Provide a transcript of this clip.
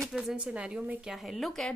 Present scenario में क्या है। Look at.